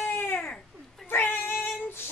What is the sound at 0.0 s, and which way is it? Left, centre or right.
Baby cry, left.